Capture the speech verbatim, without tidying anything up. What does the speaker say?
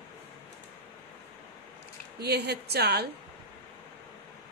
ये है चाल।